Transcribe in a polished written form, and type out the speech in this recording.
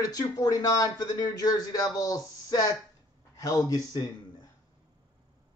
To 249 for the New Jersey Devils, Seth Helgeson.